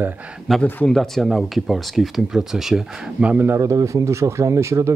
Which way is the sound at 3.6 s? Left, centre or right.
Right.